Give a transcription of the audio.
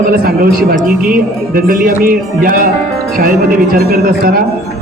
मला सांगावीशी वाटली की जनरली आम्ही या शाळेमध्ये विचार करत असताना.